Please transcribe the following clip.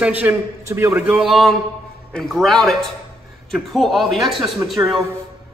Extension to be able to go along and grout it to pull all the excess material.